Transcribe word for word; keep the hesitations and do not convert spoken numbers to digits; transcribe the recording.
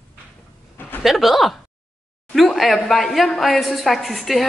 Den er bedre. Nu er jeg på vej hjem, og jeg synes faktisk, det her